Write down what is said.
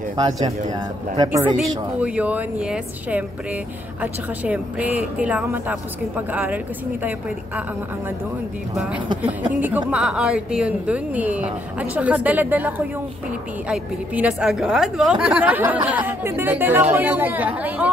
Pageant yan. Isa din Preparation. Po yun, yes, syempre. At saka syempre, kailangan matapos ko yung pag-aaral kasi hindi tayo pwedeng aanga-anga doon, di ba? Hindi ko maaarte yun doon eh. At saka dala-dala ko yung Pilipinas agad? Wow! Dala-dala ko yung...